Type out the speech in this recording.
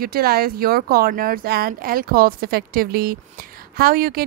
Utilize your corners and alcoves effectively, how you can